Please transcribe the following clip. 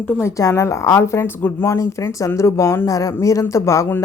To my channel all friends, good morning friends. అందరూ బాగున్నారా? మీరంతా బాగుండాలి.